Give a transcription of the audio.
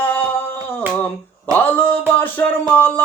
ভালোবাসার মালা।